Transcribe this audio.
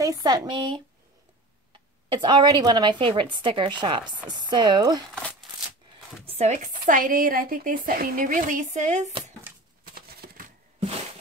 They sent me. It's already one of my favorite sticker shops, so excited. I think they sent me new releases.